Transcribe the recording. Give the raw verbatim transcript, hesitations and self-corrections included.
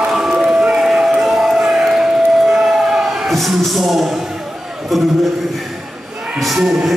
This new song for the record. We slow it.